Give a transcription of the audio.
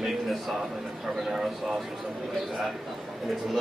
Making a sauce like a carbonara sauce or something like that, and it's a little.